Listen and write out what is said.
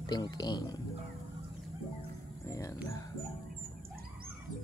Cane. Ayan.